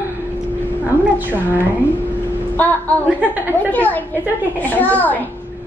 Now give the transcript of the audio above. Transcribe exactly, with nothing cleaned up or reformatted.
I wanna try. Uh oh. It's okay. It's okay. Sure.